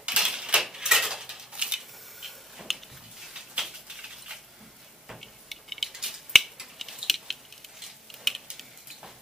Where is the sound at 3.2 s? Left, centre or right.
Centre.